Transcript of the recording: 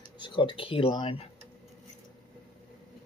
It's called key lime.